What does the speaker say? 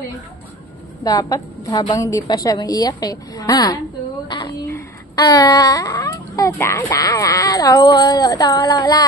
Dapat habang hindi pa siya maiyak eh. 1, 2, 3. Ah, ta, ta, ta, ta, ta, ta, ta.